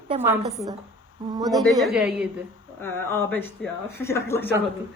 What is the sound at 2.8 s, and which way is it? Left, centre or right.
A woman's voice, centre.